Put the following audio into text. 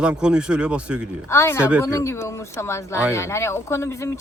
Adam konuyu söylüyor, basıyor gidiyor. Sebep Aynen bunun yok. gibi umursamazlar yani. Hani o konu bizim